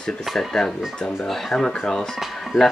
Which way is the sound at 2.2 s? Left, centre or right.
Centre.